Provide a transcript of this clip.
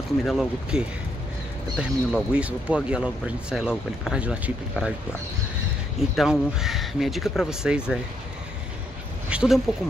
Comida logo, porque eu termino logo isso, vou pôr a guia logo pra gente sair logo, pra ele parar de latir, pra ele parar de pular. Então, minha dica pra vocês é: estudem um pouco.